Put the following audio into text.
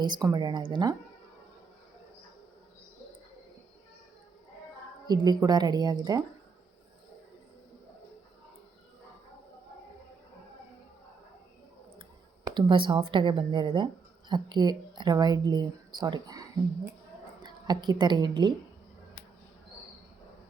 ಬೇಯಿಸ್ಕೊಂಬಿಡೋಣ ಇದನ್ನು. ಇಡ್ಲಿ ಕೂಡ ರೆಡಿಯಾಗಿದೆ. ತುಂಬ ಸಾಫ್ಟಾಗೆ ಬಂದಿರುತ್ತೆ. ಅಕ್ಕಿ ರವೆ ಇಡ್ಲಿ, ಸಾರಿ, ಅಕ್ಕಿ ತರಿ ಇಡ್ಲಿ.